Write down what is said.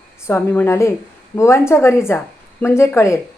स्वामी म्हणाले, बुवांच्या घरी जा, म्हणजे कळेल.